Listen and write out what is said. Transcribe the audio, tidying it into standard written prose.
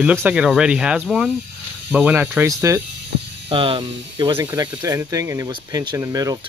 It looks like it already has one, but when I traced it, it wasn't connected to anything and it was pinched in the middle of